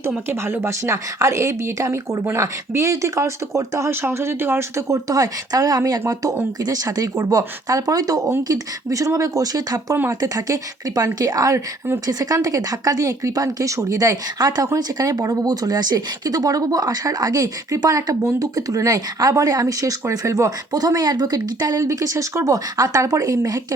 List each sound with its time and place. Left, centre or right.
0.3 s a woman's voice: right
4.9 s speech: right